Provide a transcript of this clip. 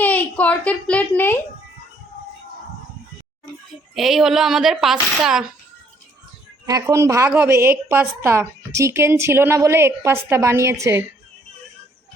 এই কর্কের প্লেট নেই। এই হলো আমাদের পাস্তা, এখন ভাগ হবে egg pasta. Chicken ছিল না বলে এগ পাস্তা বানিয়েছে।